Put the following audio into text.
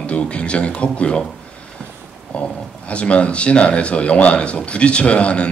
굉장히 컸고요. 하지만 씬 안에서, 영화 안에서 부딪혀야 하는.